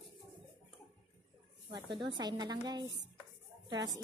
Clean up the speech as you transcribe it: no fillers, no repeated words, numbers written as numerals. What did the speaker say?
What to do? Sign na lang, guys. Trust.